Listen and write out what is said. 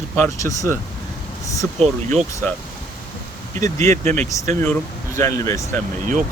Parçası spor yoksa, bir de diyet demek istemiyorum, düzenli beslenme yok.